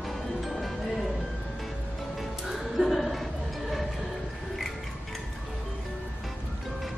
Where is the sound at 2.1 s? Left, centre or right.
Centre.